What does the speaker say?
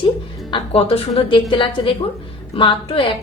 আর কত সুন্দর দেখতে লাগছে দেখুন। মাত্র এক